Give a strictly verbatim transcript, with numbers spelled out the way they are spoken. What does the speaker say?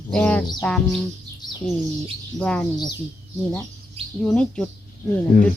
แต่ตามที่ว่านี่ก็สินี่ละอยู่ในจุดนี่ละจุด